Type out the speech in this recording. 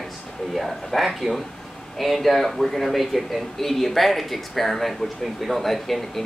A vacuum, and we're going to make it an adiabatic experiment, which means we don't let in